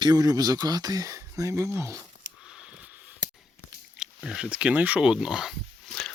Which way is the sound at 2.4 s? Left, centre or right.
Centre.